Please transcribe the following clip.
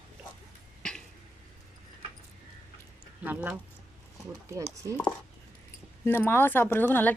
நல்லா உருட்டியாச்சு. இந்த மாவை சாப்பிட்றதுக்கும் நல்லா.